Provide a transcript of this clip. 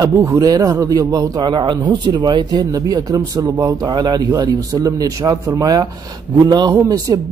अबू हुरैरा रज़ियल्लाहु ताला अन्हु से रिवायत है, नबी अकरम सल्लल्लाहु ताला अलैहि वसल्लम ने इरशाद फरमाया, गुनाहों में से।